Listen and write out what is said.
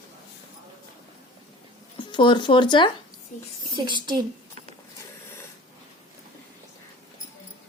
4 4 za 16.